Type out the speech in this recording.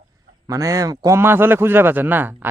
মানে কম মাছ হলে খুচরা বেচেন না?